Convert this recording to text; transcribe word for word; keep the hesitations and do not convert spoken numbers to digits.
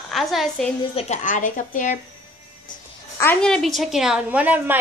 As I was saying, there's like an attic up there. I'm gonna be checking out one of my